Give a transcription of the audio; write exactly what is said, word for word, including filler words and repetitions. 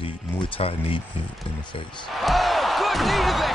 He Muay Thai kneed me in the face. Oh, good knee to the